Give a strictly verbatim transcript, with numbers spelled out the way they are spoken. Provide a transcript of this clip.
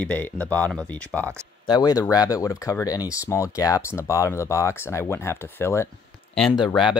Bait in the bottom of each box. That way the rabbit would have covered any small gaps in the bottom of the box and I wouldn't have to fill it. And the rabbit